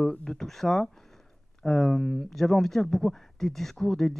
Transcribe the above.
De tout ça. J'avais envie de dire beaucoup des discours, des